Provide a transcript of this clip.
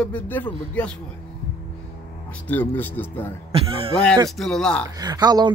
Bit different, but guess what? I still miss this thing, and I'm glad it's still alive. How long